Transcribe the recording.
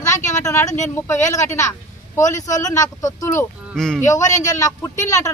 దానికి ఏమంటున్నాడు, నేను 30,000 కట్టిన పోలీసు వాళ్ళు నాకు తొత్తులు, ఎవరు ఏం చేయాలి, నాకు పుట్టిల్లు అంటున్నాడు.